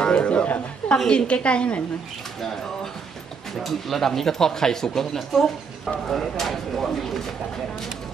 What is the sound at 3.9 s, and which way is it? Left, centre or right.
Speech, centre.